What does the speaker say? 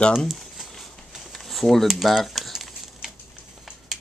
Done. Fold it back.